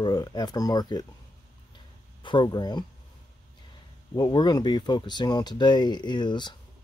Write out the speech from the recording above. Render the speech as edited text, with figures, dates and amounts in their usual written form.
Aftermarket program. What we're going to be focusing on today is